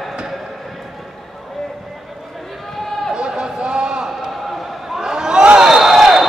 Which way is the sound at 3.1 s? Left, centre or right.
Centre.